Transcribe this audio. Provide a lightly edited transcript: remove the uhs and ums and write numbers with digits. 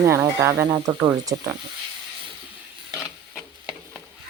കേട്ടോ, അതിനകത്തോട്ട് ഒഴിച്ചിട്ടുണ്ട്.